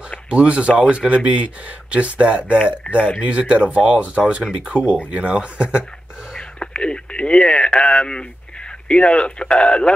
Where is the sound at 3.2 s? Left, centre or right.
Right.